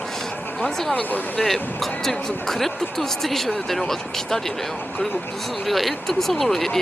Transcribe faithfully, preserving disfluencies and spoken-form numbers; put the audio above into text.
환승하는 거였는데 갑자기 무슨 그래프톤 station에 내려가지고 기다리래요. 그리고 무슨 우리가 일 등석으로.